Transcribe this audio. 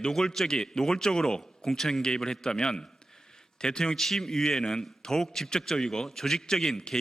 노골적으로 공천 개입을 했다면 대통령 취임 이후에는 더욱 직접적이고 조직적인 개입.